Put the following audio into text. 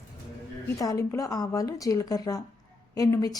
ఈ తాలింపులో ఆవాలు, జీలకర్ర, ఎండుమిర్చి.